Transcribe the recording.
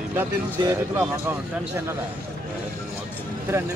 میں تینوں دے کے گھلاواں گا ہن، ٹینشن نہ لے۔